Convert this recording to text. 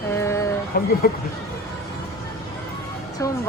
へえ。 방금 먹고 있어. 처음.